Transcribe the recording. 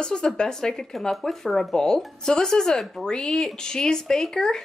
This was the best I could come up with for a bowl. So this is a brie cheese baker.